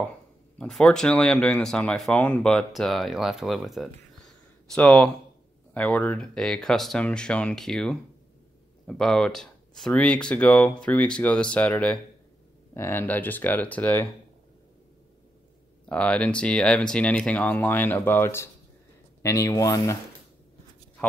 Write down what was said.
Unfortunately, I'm doing this on my phone, but you'll have to live with it. So I ordered a custom Shown cue about 3 weeks ago, 3 weeks ago this Saturday, and I just got it today. I haven't seen anything online about anyone, how